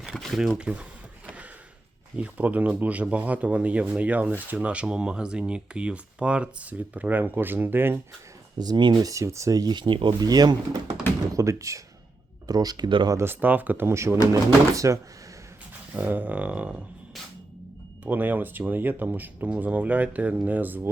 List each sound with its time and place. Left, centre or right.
0.0 s speech: centre
2.1 s speech: centre
8.5 s speech: right
9.7 s speech: right
10.2 s speech: right
11.3 s speech: right
12.5 s speech: right
13.2 s speech: right
15.9 s speech: right
18.0 s speech: right